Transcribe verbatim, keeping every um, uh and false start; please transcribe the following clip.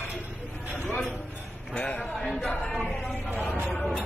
Ya.